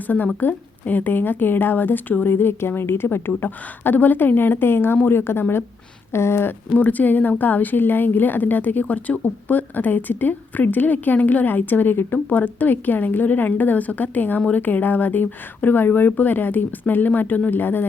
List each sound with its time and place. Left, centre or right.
0.3 s a woman's voice: left
2.3 s a woman's voice: left
6.1 s a sound: left
6.7 s a woman's voice: left